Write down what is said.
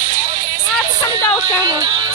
No a to sa mi dalo, kámo.